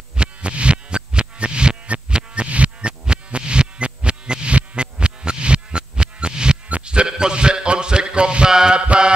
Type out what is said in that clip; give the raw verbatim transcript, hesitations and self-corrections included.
Seppo se on sekopää, pää.